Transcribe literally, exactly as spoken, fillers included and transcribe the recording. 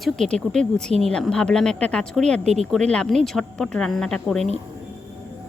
কেটে কুটে গুছিয়ে নিলাম। ভাবলাম একটা কাজ করি, আর দেরি করে লাভ নেই, ঝটপট রান্নাটা করে নিই।